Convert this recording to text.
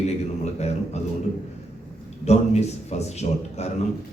നമ്മൾ കയറും. അതുകൊണ്ട് don't miss first shot. കാരണം.